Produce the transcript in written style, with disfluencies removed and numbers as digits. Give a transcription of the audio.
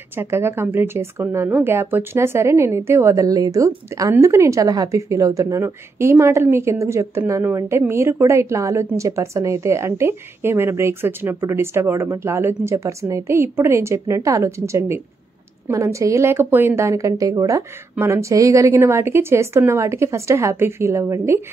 చక్కగా కంప్లీట్ చేసుకున్నాను. గ్యాప్ వచ్చినా సరే నేనైతే వదలలేదు, అందుకు నేను చాలా హ్యాపీ ఫీల్ అవుతున్నాను. ఈ మాటలు మీకు ఎందుకు చెప్తున్నాను అంటే, మీరు కూడా ఇట్లా ఆలోచించే పర్సన్ అయితే, అంటే ఏమైనా బ్రేక్స్ వచ్చినప్పుడు డిస్టర్బ్ అవ్వడం అట్లా ఆలోచించే పర్సన్ అయితే ఇప్పుడు నేను చెప్పినట్టు ఆలోచించండి. మనం చేయలేకపోయిన దానికంటే కూడా మనం చేయగలిగిన వాటికి, చేస్తున్న వాటికి first happy feel అవ్వండి.